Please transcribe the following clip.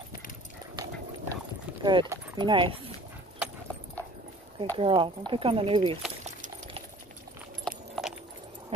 Good. Be nice. Good girl. Don't pick on the newbies.